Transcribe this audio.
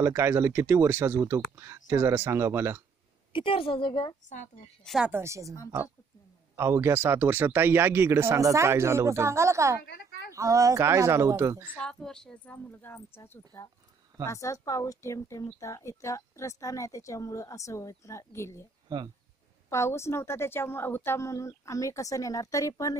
काय झालं, किती वर्षाचं होतं ते जरा सांगा मला. किती वर्षाचं ग? 7 वर्ष. 7 वर्षाचं. अवघ्या 7 वर्षात. ताई या की इकडे, सांगा काय झालं होतं. सांगायला काय? काय झालं होतं? 7 वर्षाचा मुलगा आमचाच होता. असाच पाऊस ठेम ठेम होता, इथं रस्ता नाही त्याच्यामुळं असं होत गेले. पाऊस नव्हता त्याच्यामुळे होता म्हणून आम्ही कसं नेणार, तरी पण.